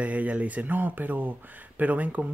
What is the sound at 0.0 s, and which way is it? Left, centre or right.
Speech, right.